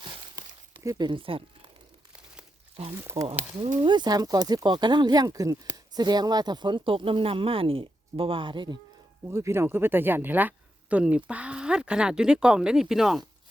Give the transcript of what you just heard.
คือเป็นสัตว์ สามก่อเฮ้ยสามก่อสี่ก่อกำลังเลี้ยงขึ้น แสดงว่าถ้าฝนตกน้ำๆมานี่บ่ว่าได้นี่อุ้ยพี่น้องคือเป็นตาย่านแท้ละต้นนี่ปาดขนาดอยู่ในกล่องได้นี่พี่น้อง